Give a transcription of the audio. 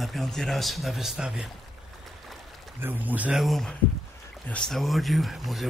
Na piąty raz na wystawie. Był w Muzeum Miasta Łodzi, Muzeum.